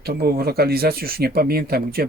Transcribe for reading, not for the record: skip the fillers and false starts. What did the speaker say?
To było w lokalizacji, już nie pamiętam gdzie.